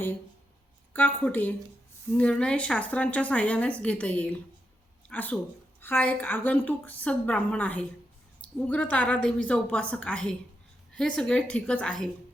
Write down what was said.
का खोटे? निर्णय शास्त्रांच्या साहाय्यानेच घेता येईल. असो, हा एक आगंतुक सद्ब्राह्मण आहे. उग्रतारा देवीचा उपासक आहे. हे सगळे ठीकच आहे.